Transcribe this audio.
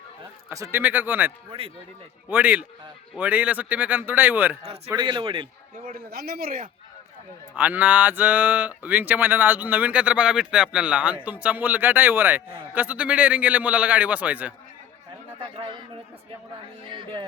सुट्टी मेकर कोण आहेत? वडील. वडील सुट्टी मेकर, तू ड्रायव्हर. कुठे गेले वडील? अण्णा आज विंगच्या मैदानात आज नवीन काहीतरी बघा भेटतंय आपल्याला आणि तुमचा मुलगा ड्रायव्हर आहे. कसं तुम्ही डेअरिंग केले मुलाला गाडी बसवायचं? कारण आता ड्रायव्हर मिळत नसल्यामुळे आम्ही.